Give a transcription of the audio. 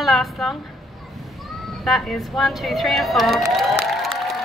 Last long. That is 1, 2, 3 and 4.